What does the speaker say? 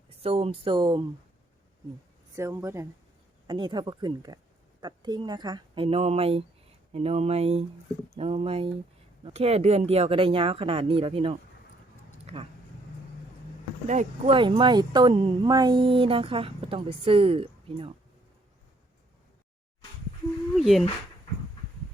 โซมโซม นี่โซมเบิดอ่ะ อันนี้ถ้าบ่ขึ้นก็ตัดทิ้งนะคะ ให้หน่อใหม่ให้หน่อใหม่หน่อใหม่ แค่เดือนเดียวก็ได้ยาวขนาดนี้แล้วพี่น้อง ค่ะ ได้กล้วยไม้ต้นไม้นะคะ บ่ต้องไปซื้อพี่น้อง อู้เย็น